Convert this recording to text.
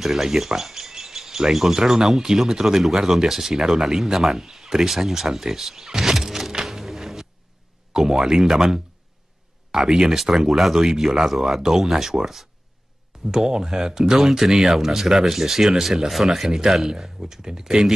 Entre la hierba. La encontraron a 1 kilómetro del lugar donde asesinaron a Linda Mann 3 años antes. Como a Linda Mann, habían estrangulado y violado a Dawn Ashworth. Dawn tenía unas graves lesiones en la zona genital que